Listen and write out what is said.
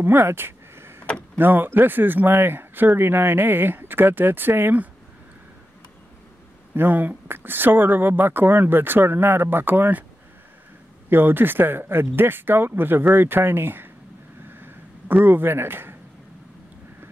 Much. Now this is my 39A. It's got that same, you know, sort of a buckhorn, but sort of not a buckhorn. You know, just a dished out with a very tiny groove in it.